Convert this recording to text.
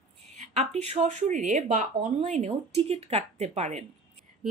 আপনি সশরীরে বা অনলাইনেও টিকিট কাটতে পারেন।